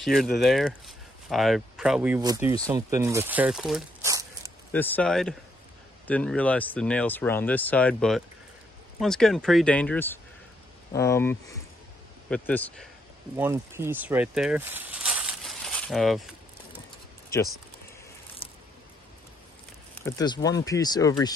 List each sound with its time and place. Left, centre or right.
0.0 s speech: centre
4.7 s speech: centre
13.4 s speech: centre
18.4 s a sound: centre
20.0 s speech: centre